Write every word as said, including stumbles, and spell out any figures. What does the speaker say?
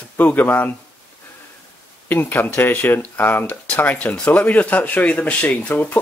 Boogerman, Incantation and Titan. So let me just show you the machine. So we'll put